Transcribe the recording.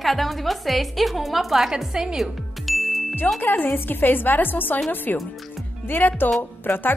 Cada um de vocês e rumo à placa de 100 mil. John Krasinski fez várias funções no filme: diretor, protagonista.